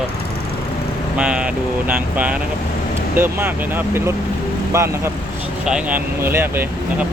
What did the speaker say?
มาดูนางฟ้านะครับ เดิมมากเลยนะครับ เป็นรถบ้านนะครับ ใช้งานมือแรกเลยนะครับ